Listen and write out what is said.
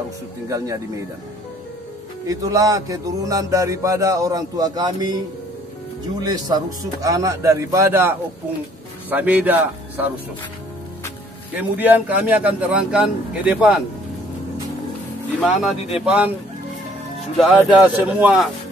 Saruksuk tinggalnya di Medan. Itulah keturunan daripada orang tua kami, Jules Saruksuk, anak daripada Opung Sameda Saruksuk. Kemudian kami akan terangkan ke depan, di mana di depan sudah ada semua.